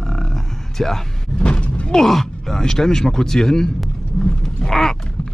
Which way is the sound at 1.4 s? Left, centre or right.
Left.